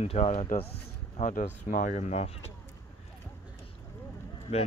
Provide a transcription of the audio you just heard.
Hat das mal gemacht. Wenn